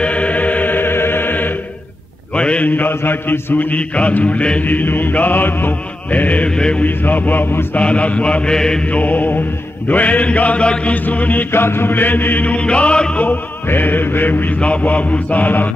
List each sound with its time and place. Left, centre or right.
0.0 s music: left
2.3 s a sound: left
2.7 s mantra: left
4.2 s chant: left
4.6 s mantra: left
6.5 s speech: centre
6.8 s mantra: left
7.7 s chant: left
8.8 s mantra: left
9.8 s chant: left
11.5 s mantra: left
12.5 s chant: left
13.7 s mantra: left
14.6 s chant: left